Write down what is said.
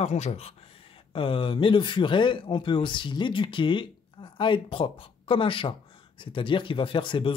Rongeur. Mais le furet, on peut aussi l'éduquer à être propre, comme un chat. C'est-à-dire qu'il va faire ses besoins.